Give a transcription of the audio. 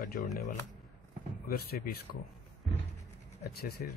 जोड़ने वाला, उधर से भी इसको अच्छे से।